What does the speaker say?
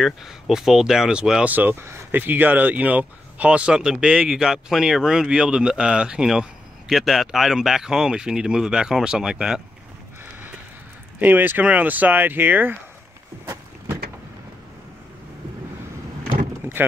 Will fold down as well. So if you got to, you know, haul something big, you got plenty of room to be able to, you know, get that item back home if you need to move it back home or something like that. Anyways, coming around the side here, kind